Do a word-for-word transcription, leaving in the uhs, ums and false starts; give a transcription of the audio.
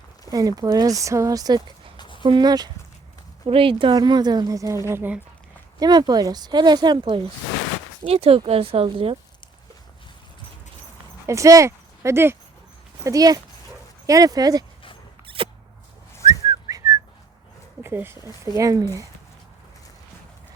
Yani Poyraz'ı salarsak bunlar burayı darmadağın ederler yani. Değil mi Poyraz? Hele sen Poyraz. Niye tavuklara saldırıyorsun? Efe hadi. Hadi gel. Gel Efe hadi. Arkadaşlar Efe gelmiyor.